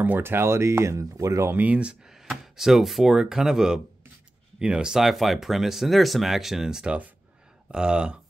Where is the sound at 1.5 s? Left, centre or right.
Right.